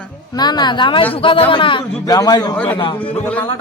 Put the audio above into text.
না না, জামাই ঢুকা যাবে না। জামাই ঢুকবে না।